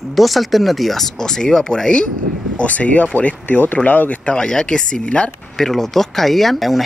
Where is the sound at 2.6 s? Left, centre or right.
Left.